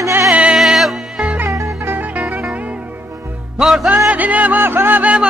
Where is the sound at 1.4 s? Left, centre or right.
Right.